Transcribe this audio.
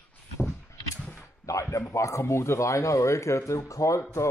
Nej, lad mig bare komme ud. Det regner jo ikke. Det er jo koldt, og.